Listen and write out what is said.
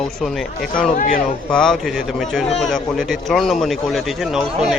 991 રૂપિયાનો ભાવ છે. તમે જોઈ શકો છો, આ ક્વોલિટી 3 નંબરની ક્વોલિટી છે, નવસો ને.